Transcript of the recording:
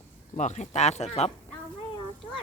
บอกให้ตา stop เราไม่เอาด้วย